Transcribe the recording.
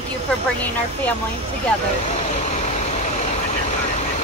Thank you for bringing our family together.